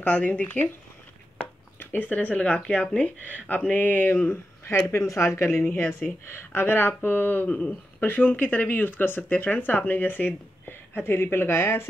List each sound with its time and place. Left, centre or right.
0.0 s speech: left
1.8 s speech: left
5.0 s speech: left